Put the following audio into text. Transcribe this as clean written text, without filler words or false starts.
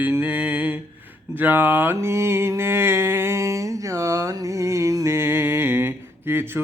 নে, জানি নে, জানি নে, কিছু।